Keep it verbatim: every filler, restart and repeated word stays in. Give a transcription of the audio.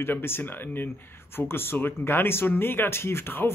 Wieder ein bisschen in den Fokus zu rücken, gar nicht so negativ drauf.